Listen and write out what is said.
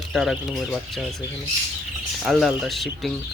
একটা আর এক রুমের বাচ্চা আছে এখানে, আলাদা আলাদা শিফটিং।